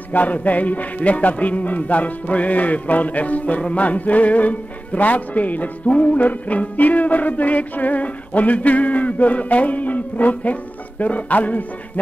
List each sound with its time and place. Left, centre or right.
0.1 s music: left